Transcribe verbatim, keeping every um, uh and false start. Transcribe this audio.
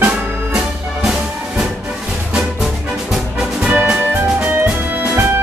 (no speech)